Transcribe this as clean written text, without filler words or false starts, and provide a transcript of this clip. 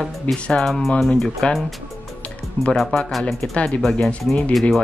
Bisa menunjukkan beberapa keahlian kita di bagian sini di.